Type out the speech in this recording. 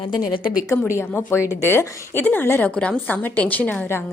அந்த நிலத்தை விற்க முடியாம போயிடுது. இதனால ரகுராம் செம்ம டென்ஷன் ஆகுறாங்க.